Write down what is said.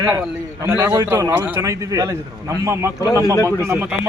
ನಮ್ದಾಗೋಯ್ತು, ನಾವು ಚೆನ್ನಾಗಿದ್ದೀವಿ. ನಮ್ಮ ಮಕ್ಕಳು, ನಮ್ಮ ತಮ್ಮ.